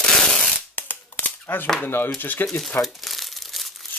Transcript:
As with the nose, just get your tape,